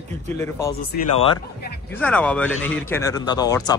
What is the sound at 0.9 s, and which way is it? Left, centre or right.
Speech, left.